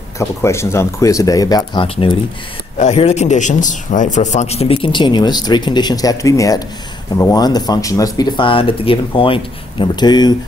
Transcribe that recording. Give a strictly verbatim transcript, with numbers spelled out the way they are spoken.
A couple questions on the quiz today about continuity. Uh, here are the conditions, right? For a function to be continuous, three conditions have to be met. Number one, the function must be defined at the given point. Number two,